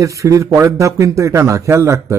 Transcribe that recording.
এর সিঁড়ির পরের ধাপ কিন্তু এটা না, খেয়াল রাখতে হবে।